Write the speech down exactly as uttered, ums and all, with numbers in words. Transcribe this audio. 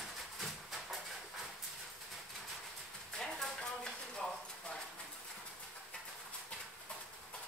Ja, das war ein bisschen rausgefallen.